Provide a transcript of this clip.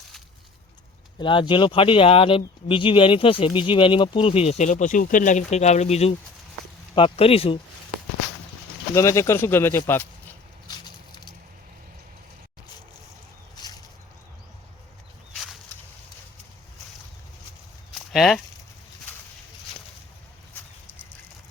એટલે આ જેલો ફાટી જાય અને બીજી વેની થશે, બીજી વેનીમાં પૂરું થઈ જશે. એટલે પછી ઉખેડી નાખીને કંઈક આપણે બીજું પાક કરીશું, ગમે તે કરશું, ગમે તે પાક. હે.